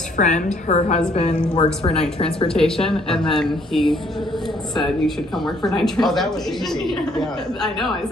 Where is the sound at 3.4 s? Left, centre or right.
Centre.